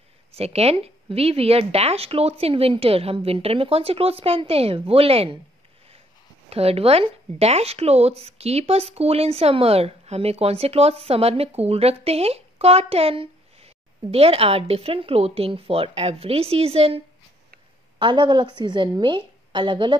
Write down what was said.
Second, we wear dash clothes in winter. हम winter में कौन से क्लोथ्स पहनते हैं? Woollen. Third one, dash clothes keep us cool in summer. हमें कौन से क्लोथ्स समर में कूल रखते हैं? Cotton. There are different clothing for every season. अलग अलग सीजन में अलग अलग।